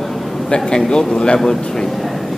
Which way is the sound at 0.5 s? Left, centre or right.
Left.